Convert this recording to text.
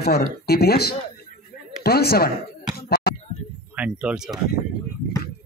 For TPS 12-7. And 12-7.